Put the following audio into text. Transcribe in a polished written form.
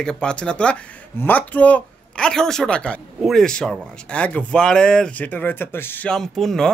থেকে পাচ্ছেন আপনারা মাত্র 1800 টাকায়। উড়ে সর্বনাশ, একবারের যেটা রয়েছে আপনার সম্পূর্ণ।